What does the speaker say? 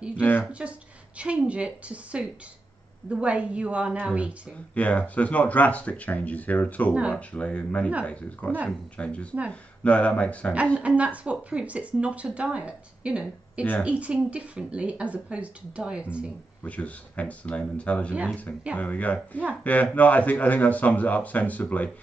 You just change it to suit the way you are now eating. Yeah, so it's not drastic changes here at all, No. actually, in many cases, quite simple changes. No. No, that makes sense. And that's what proves it's not a diet, you know. It's eating differently as opposed to dieting. Which is hence the name Intelligent Eating. There we go. Yeah. Yeah, no, I think that sums it up sensibly.